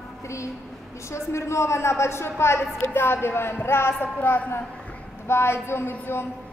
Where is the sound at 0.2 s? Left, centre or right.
Left.